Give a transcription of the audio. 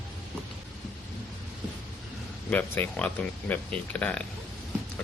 แบบใส่หัวตรงแบบนี้ก็ได้